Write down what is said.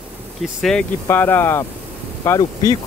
Que segue para o pico.